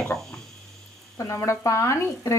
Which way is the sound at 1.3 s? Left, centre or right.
Left.